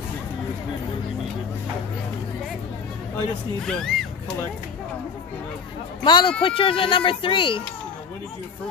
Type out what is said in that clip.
I just need to collect. Malu, put yours on number 3. You know, when did you first